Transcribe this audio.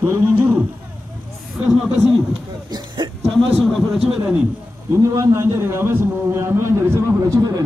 Waliin hin jirru. Akkasuma akkasii chama sun ka fudhachuu fedhanii inni waan naan jedhe gaafas nu yaamee waan jedhe sama fudhachuu fedhanii.